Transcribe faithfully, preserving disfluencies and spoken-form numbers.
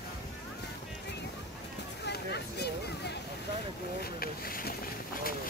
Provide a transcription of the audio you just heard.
Okay, so I'll try to go over this.